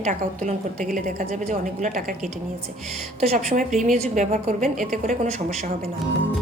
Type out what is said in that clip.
টাকা উত্তোলন করতে গেলে দেখা যাবে যে অনেকগুলো টাকা কেটে নিয়েছে। তো সবসময় ফ্রি মিউজিক ব্যবহার করবেন, এতে করে কোনো সমস্যা হবে না।